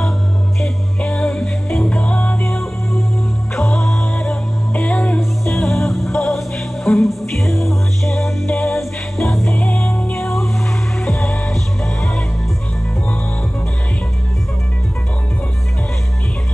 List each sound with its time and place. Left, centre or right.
0.6 s music: centre
3.6 s music: centre
9.6 s music: centre
10.2 s music: centre
11.1 s music: centre